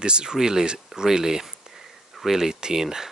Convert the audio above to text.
This really, really, really thin.